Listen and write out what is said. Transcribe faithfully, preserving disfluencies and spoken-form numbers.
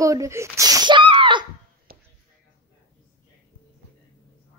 Good.